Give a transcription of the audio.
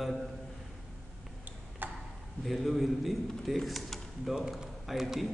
Value will be text doc id.